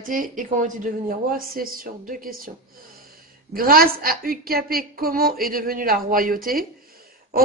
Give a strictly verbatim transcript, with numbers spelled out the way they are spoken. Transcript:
Et comment est-il devenu roi? C'est sur deux questions. Grâce à Hugues Capet, comment est devenue la royauté?